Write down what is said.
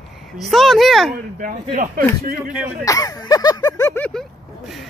Stone here. And bounce it off a tree. Okay with it.